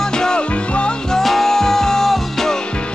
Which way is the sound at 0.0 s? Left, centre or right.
Left.